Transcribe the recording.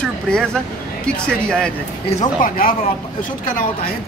Surpresa. O que que seria, Éder? Eles vão pagar, eu sou do canal Alta Renda.